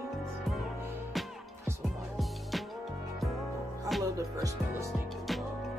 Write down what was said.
So I love the fresh smell of sneakers, y'all.